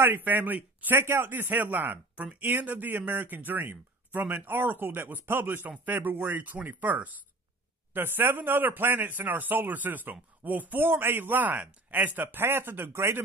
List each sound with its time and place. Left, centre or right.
0.0 s a man's voice: right
0.9 s a man's voice: right
7.9 s a man's voice: right